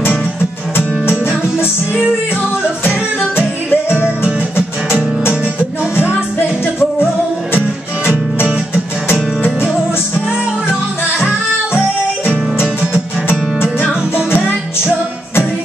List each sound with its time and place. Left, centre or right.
3.2 s music: left
4.0 s music: right
10.7 s music: centre
13.3 s music: left